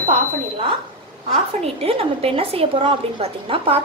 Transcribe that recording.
இப்போ ஆஃப் பண்ணிடலாம். ஆஃப் பண்ணிவிட்டு நம்ம இப்போ என்ன செய்ய போகிறோம் அப்படின்னு பார்த்தீங்கன்னா,